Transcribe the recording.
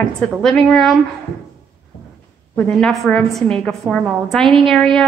Back to the living room with enough room to make a formal dining area.